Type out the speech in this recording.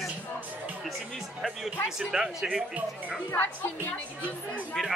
İşimiz hep yurt dışında, şehir içi. Kaç günlüğüne gidiyorsunuz? Bir.